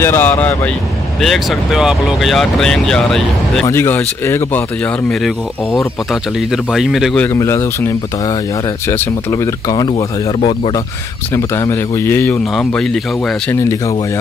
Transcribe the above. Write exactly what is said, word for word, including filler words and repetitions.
आ रहा है भाई, देख सकते हो आप लोग यार ट्रेन जा रही है। हाँ जी गाइस, एक बात यार मेरे को और पता चली, इधर भाई मेरे को एक मिला था, उसने बताया यार ऐसे ऐसे मतलब इधर कांड हुआ था यार बहुत बड़ा। उसने बताया मेरे को ये जो नाम भाई लिखा हुआ है ऐसे नहीं लिखा हुआ यार।